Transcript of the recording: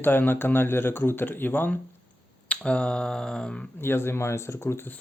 Вітаю на каналі Рекрутер Іван. Я займаюся рекрутерством.